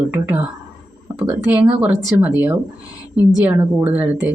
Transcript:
കിട്ടും കേട്ടോ. അപ്പോൾ തേങ്ങ കുറച്ച് മതിയാവും, ഇഞ്ചിയാണ് കൂടുതലെടുത്തേക്കുന്നത്.